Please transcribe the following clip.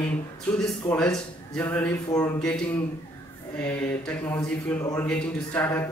Through this college, generally for getting a technology field or getting to start up.